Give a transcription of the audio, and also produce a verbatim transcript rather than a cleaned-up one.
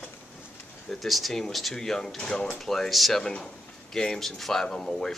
That this team was too young to go and play seven games and five of them away.